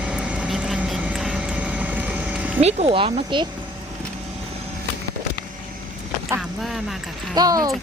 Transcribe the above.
ตอนนี้กำลังเดินข้ามถนน มิกัวเมื่อกี้ ถามว่ามากับใคร Go. น่าจะ